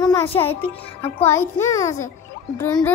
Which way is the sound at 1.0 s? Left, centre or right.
Centre.